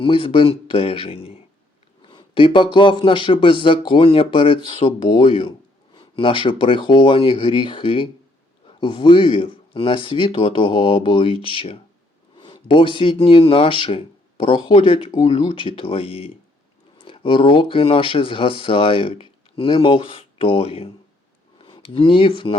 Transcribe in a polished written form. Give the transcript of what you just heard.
Ми збентежені. Ти поклав наше беззаконня перед собою, наші приховані гріхи вивів на світло Твого обличчя, бо всі дні наші проходять у люті Твоїй, роки наші згасають, немов стогін. Днів